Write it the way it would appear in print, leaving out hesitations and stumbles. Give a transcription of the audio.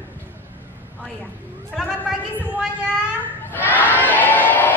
Oh iya. Selamat pagi semuanya.